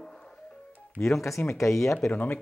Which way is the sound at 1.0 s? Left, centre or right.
Left.